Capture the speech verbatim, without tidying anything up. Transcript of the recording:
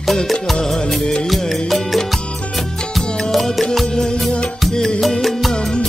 කාලයයි ආදරය එහෙනම්.